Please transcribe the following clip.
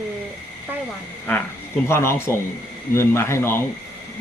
ไต้หวัน คุณพ่อน้องส่งเงินมาให้น้อง